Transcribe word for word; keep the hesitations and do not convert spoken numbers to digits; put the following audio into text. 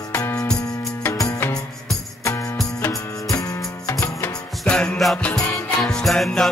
Stand up, stand up.